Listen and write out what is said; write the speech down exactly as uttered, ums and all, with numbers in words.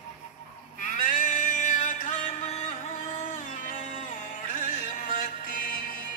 मैं अधम हूँ मूढ़मती।